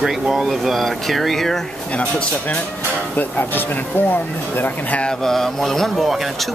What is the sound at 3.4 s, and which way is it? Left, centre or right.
Speech, left.